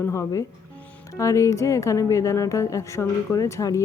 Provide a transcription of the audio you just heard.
হবে। আর এই যে এখানে বেদানাটা একসঙ্গে করে ছাড়িয়ে।